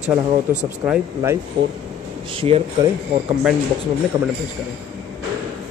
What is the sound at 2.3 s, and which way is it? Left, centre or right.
Speech, right.